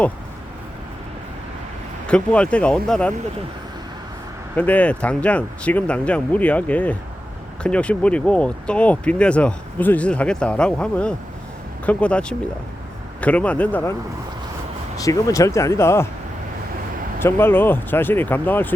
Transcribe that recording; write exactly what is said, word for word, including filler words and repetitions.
극복할 때가 온다라는 거죠. 근데 당장 지금 당장 무리하게 큰 욕심 부리고 또 빚내서 무슨 짓을 하겠다라고 하면 큰 코 다칩니다. 그러면 안 된다라는 겁니다. 지금은 절대 아니다. 정말로 자신이 감당할 수